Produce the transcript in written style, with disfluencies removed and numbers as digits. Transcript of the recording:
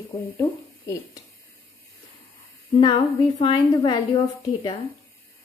Equal to 8. Now we find the value of theta.